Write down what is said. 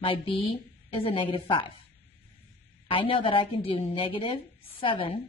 My b is a negative 5. I know that I can do negative 7